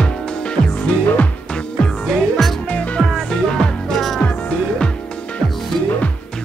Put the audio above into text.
Jy maak my kwaad, kwaad, kwaad.